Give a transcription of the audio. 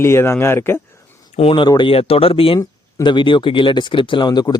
தாங்க இருக்குது. ஓனருடைய தொடர்பு எண் இந்த வீடியோக்கு கீழே டிஸ்கிரிப்ஷனில் வந்து கொடுத்து.